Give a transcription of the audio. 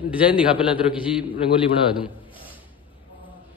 Design दिखा पहले तेरे, किसी रंगोली बना दूं।